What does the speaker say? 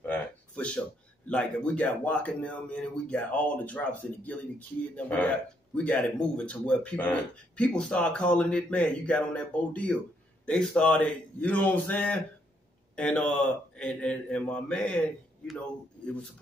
Facts. For sure. Like, we got Walking them in it, we got all the drops in the Gillie the Kid, and we got it moving to where people start calling it, man, you got on that Bo deal. They started, you know what I'm saying? And my man, you know, it was supposed